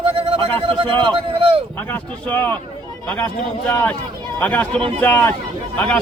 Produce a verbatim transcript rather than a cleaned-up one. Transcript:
বাঘা আটশো, বাঘা আটশো, বাঘা আটশো পঞ্চাশ, বাঘা আটশো পঞ্চাশ, বাঘা।